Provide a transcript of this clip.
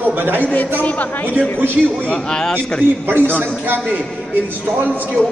को बधाई देता हूँ। मुझे खुशी हुई इतनी बड़ी संख्या में इन स्टॉल्स के।